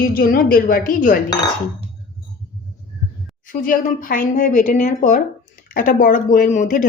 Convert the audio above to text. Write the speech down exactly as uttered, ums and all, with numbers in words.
জন্য দেড় বাটি জল দিয়েছি। সুজি একদম ফাইনভাবে বেটে নেওয়ার পর একটা বড় বোলের মধ্যে।